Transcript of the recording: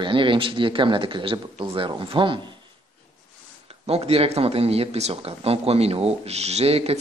يعني غيمشي ليا كامل هذاك العجب ل zéro، مفهوم؟ Donc directement عطيني هي pi sur 4. Donc ومنه g.